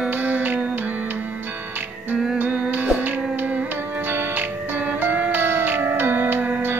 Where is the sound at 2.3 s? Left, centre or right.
Right.